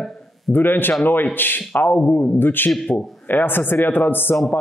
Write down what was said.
Durante a noite, algo do tipo. Essa seria a tradução.